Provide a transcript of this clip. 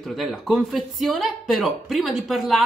Della confezione, però prima di parlare